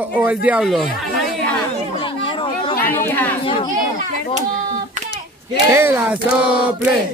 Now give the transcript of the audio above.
O el diablo? Que la sople.